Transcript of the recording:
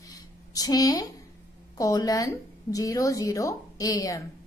6:00 AM।